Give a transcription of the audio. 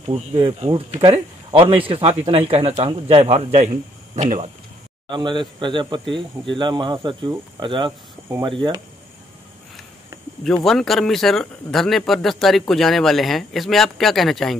पूर्ति करें। और मैं इसके साथ इतना ही कहना चाहूँगा, जय भारत, जय हिंद, धन्यवाद। राम नरेश प्रजापति, जिला महासचिव अजाक्स उमरिया। जो वन कर्मी सर धरने पर 10 तारीख को जाने वाले हैं, इसमें आप क्या कहना चाहेंगे?